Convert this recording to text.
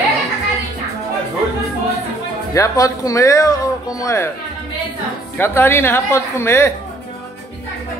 Já pode comer ou como é? Catarina, já pode comer?